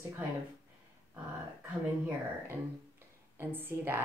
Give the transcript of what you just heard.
To kind of come in here and see that.